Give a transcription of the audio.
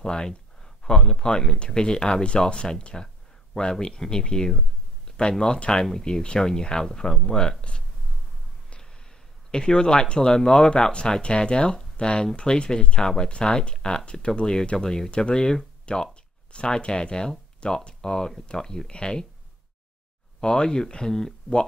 Line for an appointment to visit our resource centre, where we can spend more time with you showing you how the phone works. If you would like to learn more about Sight Airedale, then please visit our website at www.sightaidale.org.uk, or you can